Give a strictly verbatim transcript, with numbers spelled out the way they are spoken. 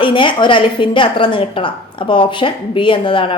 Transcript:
ഇനെ ഒരു അലിഫിന്റെ അത്ര നീട്ടണം. അപ്പോൾ ഓപ്ഷൻ ബി എന്നതാണ്.